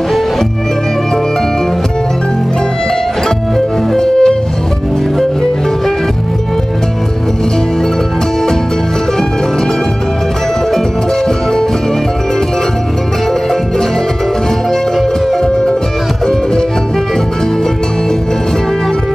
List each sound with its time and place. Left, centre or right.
4.0 s music: left